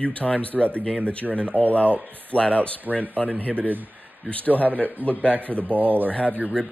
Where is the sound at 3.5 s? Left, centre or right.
Right.